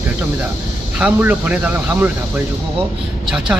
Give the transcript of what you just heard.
별도입니다. 화물로 보내달라면 화물을 다 보내주고 자차.